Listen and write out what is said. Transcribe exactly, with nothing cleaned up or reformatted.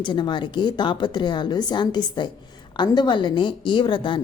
వారికి తాపత్రయాలు శాంతిస్తాయి. అందువల్లనే ఈ వ్రతాన్ని.